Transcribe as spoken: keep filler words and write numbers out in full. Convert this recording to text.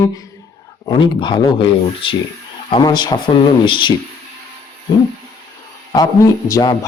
অনেক ভালো হয়ে উঠছি, আমার সাফল্য নিশ্চিত। হুম? আপনি যা।